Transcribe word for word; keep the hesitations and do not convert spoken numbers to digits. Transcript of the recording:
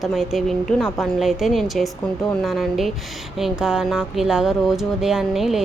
అయితే వింటూ నా పనులు అయితే నేను చేసుకుంటూ ఉన్నానండి. ఇంకా నాకు ఇలాగ రోజు ఉదయాన్నే.